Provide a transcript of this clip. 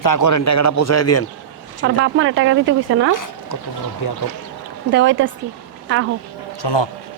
তা করেন, টাকাটা পৌঁছায় দিয়েন। আর বাপ মারে টাকা দিতে কইছে না? কত বড় বেয়াদব। দেওয়াইতাছি, আহো। শোনো।